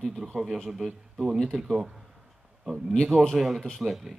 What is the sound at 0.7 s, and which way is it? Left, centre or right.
A man's voice, centre.